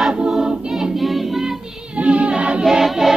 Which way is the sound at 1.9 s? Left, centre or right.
Right.